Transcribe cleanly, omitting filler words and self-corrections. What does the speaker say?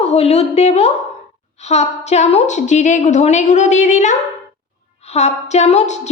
হলুদ দেব, হাফ চামচ জিরে ধনে গুঁড়ো দিয়ে দিলাম, হাফ চামচ।